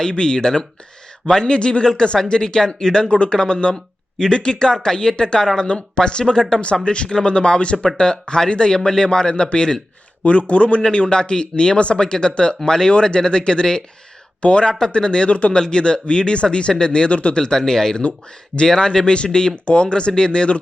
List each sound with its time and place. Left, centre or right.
0.0 s speech: left
1.8 s speech: centre
3.1 s speech: left
6.8 s speech: left
10.2 s speech: left
15.3 s speech: left
15.5 s speech: left
17.1 s speech: left
17.4 s speech: centre
18.8 s speech: left